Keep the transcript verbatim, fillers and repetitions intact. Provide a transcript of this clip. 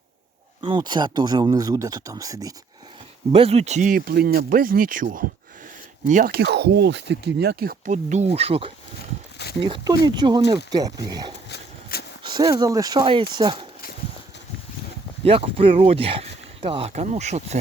Ну, ця теж внизу де-то там сидить. Без утіплення, без нічого. Ніяких холстиків, ніяких подушок. Ніхто нічого не втеплює. Все залишається як в природі. Так, а ну що це?